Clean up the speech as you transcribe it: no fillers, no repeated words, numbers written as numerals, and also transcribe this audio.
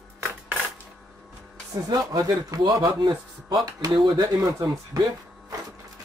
السلسلة غادي نركبوها بهذا النصف صباط اللي هو دائما تنصح به.